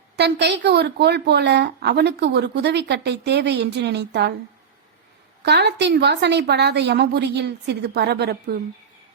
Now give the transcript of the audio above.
தன் கைக்கு ஒரு கோல் போல அவனுக்கு ஒரு குதவிக்கட்டை தேவை என்று நினைத்தாள். காலத்தின் வாசனை படாத யமபுரியில் சிறிது பரபரப்பு.